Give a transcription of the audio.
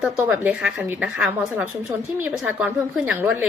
เติบโตแบบเรขาคณิตนะคะเหมาะสำหรับชุมชนที่มีประชากรเพิ่มขึ้นอย่างรวดเร็ว